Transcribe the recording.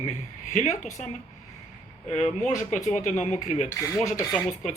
Гілля то саме. Може працювати на мокрі ветки, може так само спрацювати.